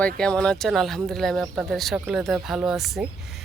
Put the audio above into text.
সবাই কেমন আছেন? আলহামদুলিল্লাহ, আমি আপনাদের সকলের ভালো আছি।